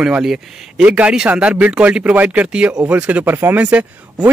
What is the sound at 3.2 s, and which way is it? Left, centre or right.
Speech, right.